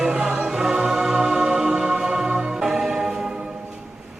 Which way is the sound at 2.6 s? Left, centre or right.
Centre.